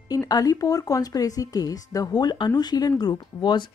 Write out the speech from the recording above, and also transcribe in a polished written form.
In Alipore conspiracy case, the whole Anushilan group was